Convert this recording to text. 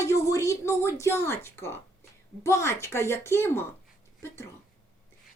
Його рідного дядька, батька Якима Петра.